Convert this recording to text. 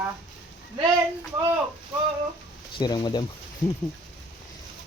Len mo ko. Sirang madam.